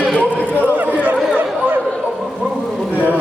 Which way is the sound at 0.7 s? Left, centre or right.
Right.